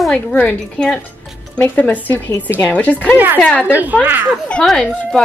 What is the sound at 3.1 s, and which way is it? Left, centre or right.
A woman's voice, right.